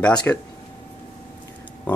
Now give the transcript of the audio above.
Basket.